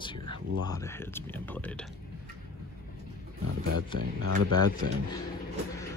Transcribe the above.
Here, a lot of hits being played. Not a bad thing. Not a bad thing.